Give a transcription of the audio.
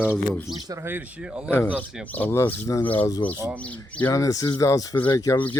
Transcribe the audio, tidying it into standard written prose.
Razı olsun. Bu işler hayır işi. Allah Evet. rızası için yapılır. Allah sizden razı olsun. Amin. Çünkü Yani siz de az fedakarlık.